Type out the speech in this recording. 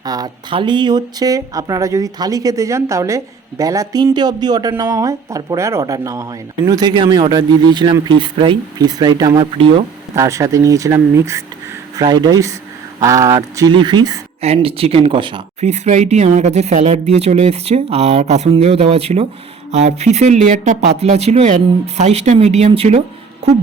আর থালি হচ্ছে, আপনারা যদি থালি খেতে যান তাহলে বেলা 3টে অবধি অর্ডার নেওয়া হয়, তারপরে আর অর্ডার নেওয়া হয় না। মেনু থেকে আমি অর্ডার দিয়ে দিয়েছিলাম fish fry. Fish ফ্রাইটা আমার প্রিয়। তার সাথে নিয়েছিলাম mixed fried rice R chilli fish and chicken কষা। ফিশ ফ্রাইটি আমার কাছে স্যালাড দিয়ে চলে এসছে, আর কাসুন্দেও দেওয়া ছিল। আর ফিশের লেয়ারটা পাতলা ছিল অ্যান্ড সাইজটা মিডিয়াম ছিল, খুব।